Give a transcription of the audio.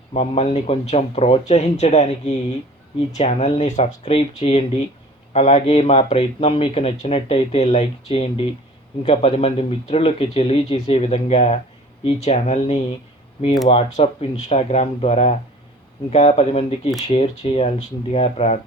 మమ్మల్ని కొంచెం ప్రోత్సహించడానికి ఈ ఛానల్ని సబ్స్క్రైబ్ చేయండి. అలాగే మా ప్రయత్నం మీకు నచ్చినట్టయితే లైక్ చేయండి. ఇంకా 10 మంది మిత్రులకి తెలియజేసే విధంగా ఈ ఛానల్ని మీ వాట్సాప్, ఇన్స్టాగ్రామ్ ద్వారా ఇంకా 10 మందికి షేర్ చేయాల్సిందిగా ప్రార్థన.